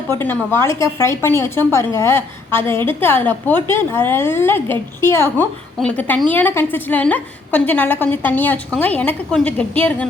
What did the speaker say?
போட்டு நம்ம வாழைக்காய் ஃப்ரை பண்ணி வச்சோம் பாருங்கள், அதை எடுத்து அதில் போட்டு நல்லா கெட்டியாகும். உங்களுக்கு தண்ணியான கன்சிஸ்டன்சியில் வேணால் கொஞ்சம் நல்லா கொஞ்சம் தண்ணியாக வச்சுக்கோங்க. எனக்கு கொஞ்சம் கெட்டியாக.